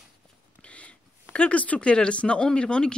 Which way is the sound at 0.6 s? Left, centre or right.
Left.